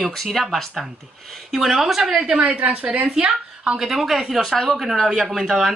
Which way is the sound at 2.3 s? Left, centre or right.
Right.